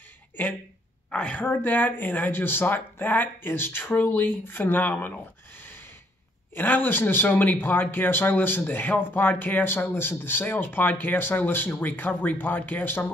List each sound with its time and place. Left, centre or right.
1.1 s speech: centre